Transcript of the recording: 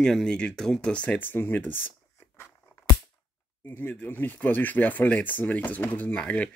Fingernägel drunter setzen und mich quasi schwer verletzen, wenn ich das unter den Nagel.